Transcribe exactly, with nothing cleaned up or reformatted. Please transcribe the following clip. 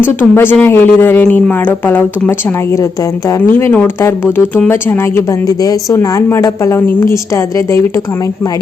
So ತುಂಬ ಜನ ಹೇಳಿದ್ದಾರೆ, ನೀನು ಮಾಡೋ ಪಲಾವ್ ತುಂಬ ಚೆನ್ನಾಗಿರುತ್ತೆ ಅಂತ. ನೀವೇ ನೋಡ್ತಾ ಇರ್ಬೋದು, ತುಂಬ ಚೆನ್ನಾಗಿ ಬಂದಿದೆ. ಸೊ ನಾನು ಮಾಡೋ ಪಲಾವ್ ನಿಮ್ಗೆ ಇಷ್ಟ ಆದರೆ ದಯವಿಟ್ಟು ಕಮೆಂಟ್ ಮಾಡಿ.